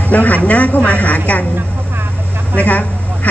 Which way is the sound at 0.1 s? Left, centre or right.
Left.